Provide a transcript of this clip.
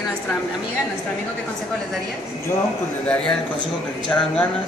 Nuestra amiga, nuestro amigo, ¿qué consejo les darías? Yo pues le daría el consejo que le echaran ganas.